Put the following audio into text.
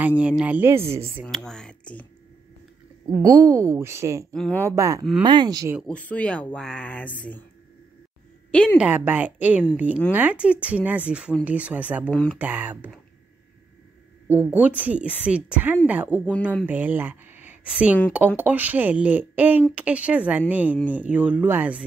Kanye nalezi zincwadi. Kuhle ngoba manje usuyawazi. Indaba embi ngathi thina zifundiswa zabomdabu ukuthi sithanda ukunombela sinkonkoshele enkeshezaneni yolwazi.